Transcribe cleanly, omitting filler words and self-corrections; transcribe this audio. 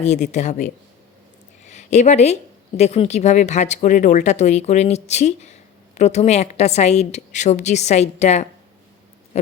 দিতে হবে। এবারে দেখুন কিভাবে ভাঁজ করে রোলটা তৈরি করে নিচ্ছি। প্রথমে একটা সাইড, সবজির সাইডটা।